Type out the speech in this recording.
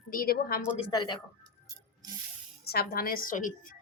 দিয়ে দেবো হাম্বল দিস্তারে, দেখো সাবধানের সহিত।